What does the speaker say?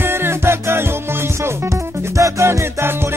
Ntaka yomoiso, ntaka.